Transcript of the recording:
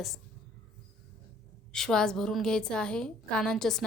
श्वास भरून घ्यायचा आहे. कानांच्या.